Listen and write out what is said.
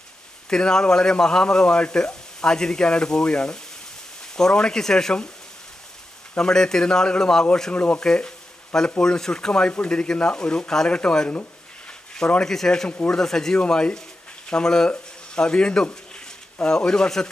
തിരുനാൾ വളരെ മഹാമഹമായിട്ട് ആചരിക്കാനായിട്ട് പോവുകയാണ്. കൊറോണയ്ക്ക് ശേഷം നമ്മുടെ തിരുനാളുകളും ആഘോഷങ്ങളുമൊക്കെ പലപ്പോഴും ശുഷ്കമായി കൊണ്ടിരിക്കുന്ന ഒരു കാലഘട്ടമായിരുന്നു. കൊറോണയ്ക്ക് ശേഷം കൂടുതൽ സജീവമായി നമ്മൾ വീണ്ടും ഒരു വർഷത്തെ.